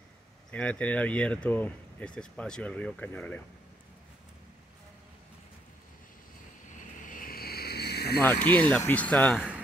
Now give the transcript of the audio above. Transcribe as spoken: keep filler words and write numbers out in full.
Tenga que tener abierto este espacio del río Cañaveralejo. Estamos aquí en la pista.